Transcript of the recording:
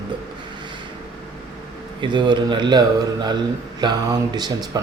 இது ஒரு நல்ல லாங் டிஸ்டன்ஸ்.